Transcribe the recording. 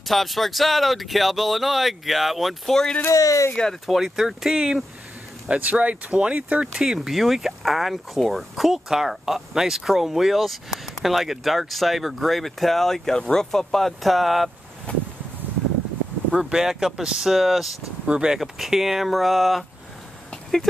Tom Sparks Auto, DeKalb, Illinois. Got one for you today. Got a 2013. That's right, 2013 Buick Encore. Cool car. Nice chrome wheels and like a dark cyber gray metallic. Got a roof up on top. Rear backup assist. Rear backup camera. I think